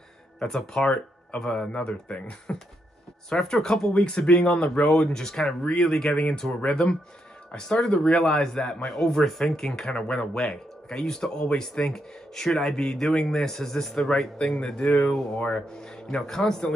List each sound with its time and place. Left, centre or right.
0.4 s speech: centre
1.5 s speech: centre
3.3 s speech: centre
14.8 s speech: left; by 16.7 s centre